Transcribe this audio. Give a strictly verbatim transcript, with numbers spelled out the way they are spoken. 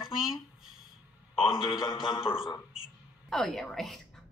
Me? one hundred ten percent. Oh yeah, right.